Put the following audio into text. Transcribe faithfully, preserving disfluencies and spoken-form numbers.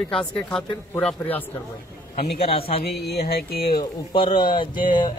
विकास के खातिर पूरा प्रयास करबे। हमनी कर आशा भी ये है कि ऊपर जे।